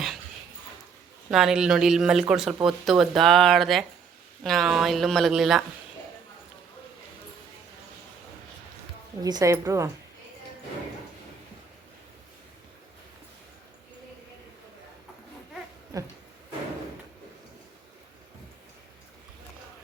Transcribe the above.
ನಾನಿಲ್ಲಿ ನೋಡಿ, ಇಲ್ಲಿ ಮಲ್ಕೊಂಡು ಸ್ವಲ್ಪ ಹೊತ್ತು ಒದ್ದಾಡಿದೆ, ಇಲ್ಲೂ ಮಲಗಲಿಲ್ಲ. ಈ ಸಾಹೇಬ್ರು.